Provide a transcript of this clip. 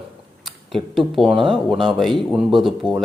கெட்டுப்போன உணவை உண்பது போல.